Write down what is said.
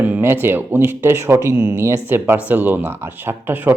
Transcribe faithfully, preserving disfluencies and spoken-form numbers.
ম্যাচে উনিশটা শটই নিয়েছে বার্সেলোনা আর সাতটা শট।